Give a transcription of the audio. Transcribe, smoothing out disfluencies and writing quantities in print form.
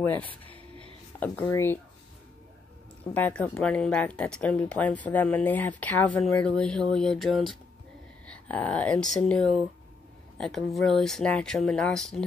With a great backup running back that's going to be playing for them. And they have Calvin Ridley, Julio Jones, and Sanu that could really snatch them. And Austin